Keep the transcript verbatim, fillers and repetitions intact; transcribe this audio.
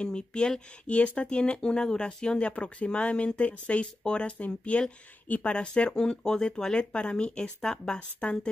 En mi piel, y esta tiene una duración de aproximadamente seis horas en piel, y para hacer un eau de toilette para mí está bastante.